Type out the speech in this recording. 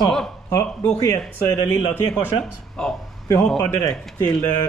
Ja, då sket sig det lilla T-korset. Ja. Vi hoppar direkt till.